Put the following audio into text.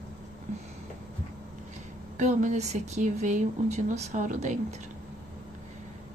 Pelo menos esse aqui veio um dinossauro dentro.